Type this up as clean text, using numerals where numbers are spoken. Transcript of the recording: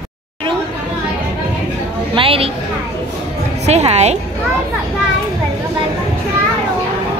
Myri, say hi. Hi guys, welcome back to channel.